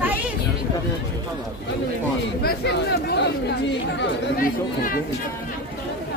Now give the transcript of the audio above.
Vai ser na boca.